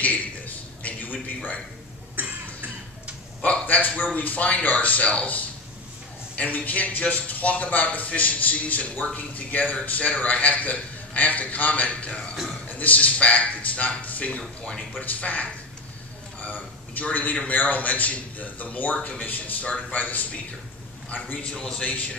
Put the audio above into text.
This, and you would be right. But that's where we find ourselves, and we can't just talk about efficiencies and working together, et cetera. I have to comment, and this is fact, it's not finger pointing, but it's fact. Majority Leader Merrill mentioned the Moore Commission started by the Speaker on regionalization.